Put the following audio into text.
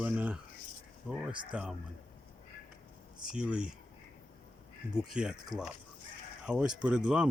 Вона ось там. Вон. Цілий букет клап. А ось перед вами.